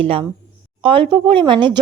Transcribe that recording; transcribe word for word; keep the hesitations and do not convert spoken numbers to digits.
দিলাম। অল্প পরিমাণে।